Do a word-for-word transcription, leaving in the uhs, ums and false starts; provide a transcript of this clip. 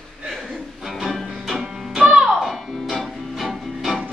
Four.